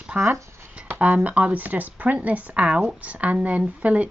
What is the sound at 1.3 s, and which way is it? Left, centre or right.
Speech, right.